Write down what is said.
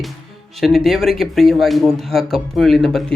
ಶನಿದೇವರಿಗೆ ಪ್ರಿಯವಾಗಿರುವಂತಹ ಕಪ್ಪು ಎಳ್ಳಿನ ಬತ್ತಿ.